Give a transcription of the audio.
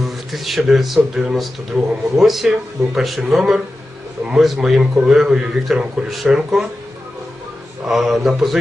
В 1992 році був перший номер. Ми з моїм колегою Віктором Кулішенком на